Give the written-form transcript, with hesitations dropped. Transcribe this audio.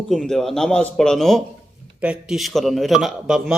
হুকুম দেওয়া, নামাজ পড়ানো, প্র্যাকটিস করানো, এটা না বাপ মা।